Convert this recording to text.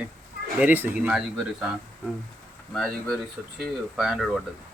Berries ఇది. Magic berries. Magic berries వచ్చి 500 పడ్డది.